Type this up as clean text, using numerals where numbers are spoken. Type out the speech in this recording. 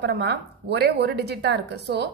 அப்புறமா ஒரே ஒரு டிஜிட் தான் இருக்கு. ஸோ